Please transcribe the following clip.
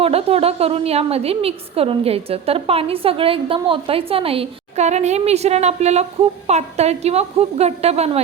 थोडं थोडं करून यामध्ये मिक्स करून घ्यायचं. तर पाणी सगळं एकदम ओतायचं नाही, कारण हे मिश्रण आपल्याला खूप पातळ किंवा खूप घट्ट बनवायचं.